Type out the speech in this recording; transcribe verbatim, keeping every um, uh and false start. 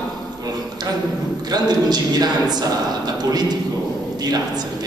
Con una gran, grande lungimiranza da politico di Ratzinger,